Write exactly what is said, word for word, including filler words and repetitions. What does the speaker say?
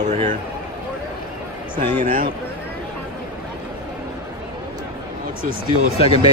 Over here. Just hanging out. Looks to steal the second base.